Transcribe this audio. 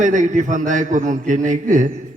Tiffin ದಾಯಕ ಕೆನ್ನೆಕ್.